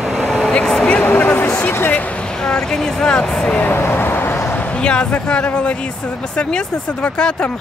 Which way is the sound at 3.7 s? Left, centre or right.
Left.